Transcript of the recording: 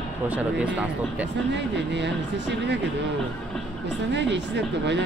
ソーシャルディスタンス取って。押さないでね、久しぶりだけど、押さないで石だった場合。